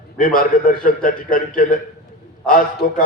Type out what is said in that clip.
मी मार्गदर्शन त्या ठिकाणी केलं. आज तो.